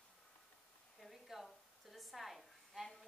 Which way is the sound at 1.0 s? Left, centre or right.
Centre.